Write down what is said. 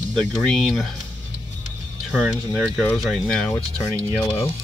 The green turns, and there it goes right now. It's turning yellow.